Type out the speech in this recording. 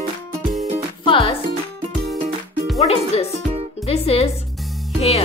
First, what is this? This is hair.